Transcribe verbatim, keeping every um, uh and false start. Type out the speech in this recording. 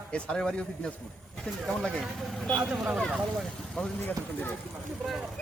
এই স্যারের বাড়ি অফিস দিনাজপুর। কেমন লাগে? ভালো লাগে। কতদিন থেকে আছেন সন্দ্বীপে?